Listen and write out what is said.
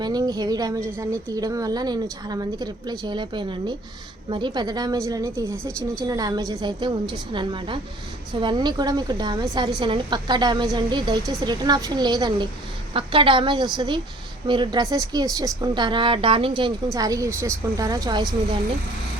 Remaining heavy damages అన్నీ తీయడం వల్ల నేను చాలామందికి రిప్లై చేయలేకపోయానండి. మరీ పెద్ద డ్యామేజ్లన్నీ తీసేసి చిన్న చిన్న డ్యామేజెస్ అయితే ఉంచేసాను అనమాట. సో ఇవన్నీ కూడా మీకు డ్యామేజ్ శారీస్ అండి, పక్కా డ్యామేజ్ అండి. దయచేసి రిటర్న్ ఆప్షన్ లేదండి, పక్కా డ్యామేజ్ వస్తుంది. మీరు డ్రెస్సెస్కి యూస్ చేసుకుంటారా, డార్నింగ్ చేయించుకుని శారీకి యూస్ చేసుకుంటారా, చాయిస్ మీదే అండి.